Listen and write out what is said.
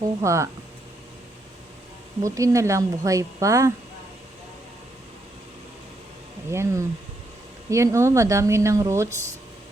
Kuha. Buti na lang buhay pa. Ayan. Ayan oh, madami ng roots.